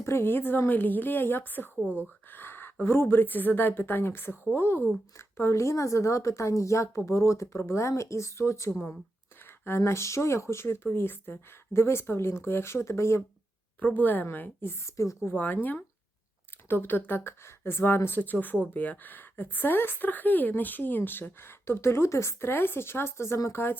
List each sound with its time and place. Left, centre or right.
0.0 s a woman's voice: left
1.8 s speech: centre
2.3 s a sound: left
2.8 s a woman's voice: left
13.7 s a woman's voice: left
14.8 s a woman's voice: left
15.3 s a woman's voice: left